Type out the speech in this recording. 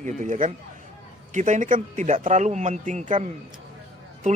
Gitu ya kan. Kita ini kan tidak terlalu mementingkan.